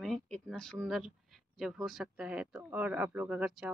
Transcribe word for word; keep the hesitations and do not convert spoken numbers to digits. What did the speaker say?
में इतना सुंदर जब हो सकता है तो और आप लोग अगर चाहो।